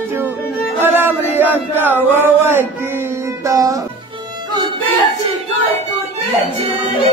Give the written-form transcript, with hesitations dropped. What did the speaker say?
Alamri anka wawaykita. Kutichikuy, kutichikuy.